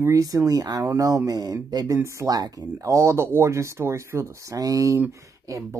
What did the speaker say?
Recently, I don't know, man. They've been slacking. All the origin stories feel the same and